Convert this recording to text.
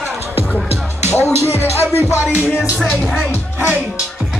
Oh yeah, everybody here say hey, hey.